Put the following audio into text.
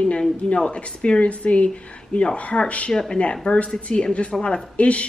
And, you know, experiencing, you know, hardship and adversity and just a lot of issues.